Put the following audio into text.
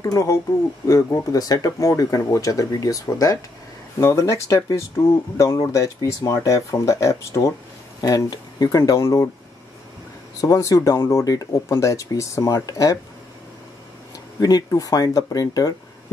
To know how to go to the setup mode, you can watch other videos for that. Now the next step is to download the HP Smart app from the App Store, and you can download. So once you download it, open the HP Smart app. We need to find the printer.